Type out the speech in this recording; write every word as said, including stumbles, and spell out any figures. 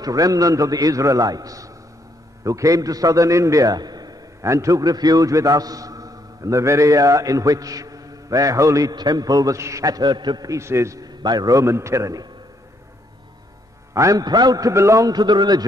Remnant of the Israelites who came to southern India and took refuge with us in the very year in which their holy temple was shattered to pieces by Roman tyranny. I am proud to belong to the religion.